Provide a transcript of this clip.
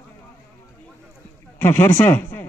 तो फिर से।